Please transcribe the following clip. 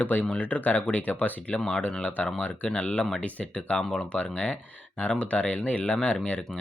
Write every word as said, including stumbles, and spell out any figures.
பதிமூணு லிட்டர் கறக்கூடிய கெப்பாசிட்டியில் மாடு நல்லா தரமாக இருக்குது. நல்ல மடி செட்டு, காம்போலம் பாருங்கள். நரம்பு தரையிலேருந்து எல்லாமே அருமையாக இருக்குங்க.